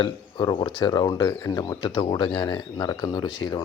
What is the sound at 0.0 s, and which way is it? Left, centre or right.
Speech, centre.